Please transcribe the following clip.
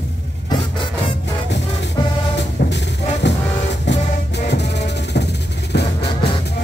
(no speech)